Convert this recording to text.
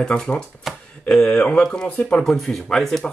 Étincelante. On va commencer par le point de fusion. Allez, c'est parti.